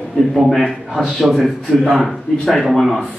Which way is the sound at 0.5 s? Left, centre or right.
Centre.